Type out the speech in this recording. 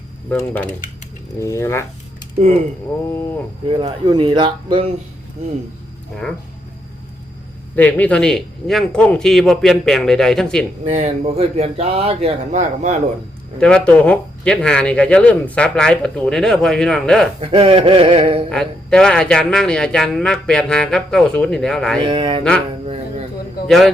เบิ่งบัดนี้นี่ละ อืม โอ้ นี่ละอยู่นี่ละเบิ่ง นะเลขมีเท่านี้ยังคงที่บ่เปลี่ยนแปลงใดๆทั้งสิ้น แม่นบ่เคยเปลี่ยนจ้าเที่ยขันมาก็มาโลด แต่ว่าตัว675นี่ก็อย่าลืมสับหลายประตูในเด้อพ่อพี่น้องเด้อแต่ว่าอาจารย์มากนี่อาจารย์มาก85กับ90นี่แล้วหลาย แม่น เนาะ แม่นแม่น ศูนย์ เดี๋ยว